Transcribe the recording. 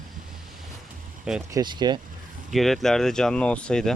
Evet, keşke göletlerde canlı olsaydı.